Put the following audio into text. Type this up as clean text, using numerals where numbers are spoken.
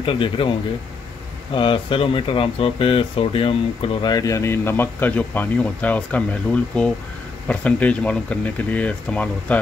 देख रहे होंगे। सेलोमीटर आमतौर पे सोडियम क्लोराइड यानी नमक का जो पानी होता है उसका महलूल को परसेंटेज मालूम करने के लिए इस्तेमाल होता है।